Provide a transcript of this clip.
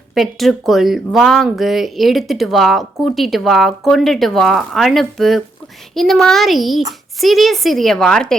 பெற்றுக்கொள், வாங்கு, எடுத்துட்டு வா, கூட்டிட்டு வா, கொண்டுட்டு வா, அனுப்பு, இந்த மாதிரி சிறிய சிறிய வார்த்தை.